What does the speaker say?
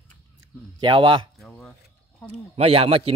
แจ๋ววะ แจ๋ววะ มาอยากมากิน